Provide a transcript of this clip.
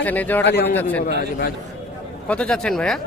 এই জোড়াটা কত চাচ্ছেন? কত চাচ্ছেন ভাইয়া?